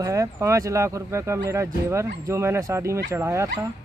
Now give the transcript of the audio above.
है 5 लाख रुपए का मेरा जेवर जो मैंने शादी में चढ़ाया था।